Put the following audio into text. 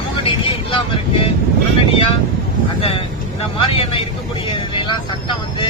சமூக நீதியே இல்லாம இருக்கு. உடனடியா இந்த மாதிரியான இருக்கக்கூடிய இதெல்லாம் சட்டம் வந்து.